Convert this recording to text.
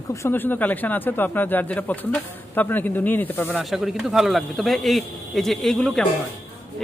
খুব সুন্দর সুন্দর কালেকশন আছে, তো আপনারা যার যেটা পছন্দ তো আপনারা কিন্তু নিয়ে নিতে পারবেন। আশা করি কিন্তু ভালো লাগবে। তবে এই যে এইগুলো কেমন হয়?